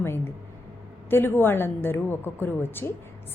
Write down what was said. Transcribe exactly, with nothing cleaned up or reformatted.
తెలుగు వాళ్ళందరూ ఒక్కొక్కరు వచ్చి.